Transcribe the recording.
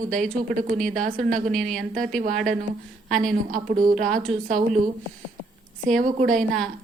దయచూపుటకు నీ దాసుడనగు నేను ఎంతటి వాడను అనెను. అప్పుడు రాజు సౌలు సేవకుడైన